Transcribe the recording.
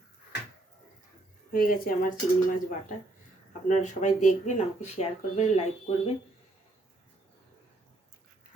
হয়ে গেছে আমার চিংড়ি মাছ বাটা। আপনারা সবাই দেখবেন, আমাকে শেয়ার করবেন, লাইক করবেন।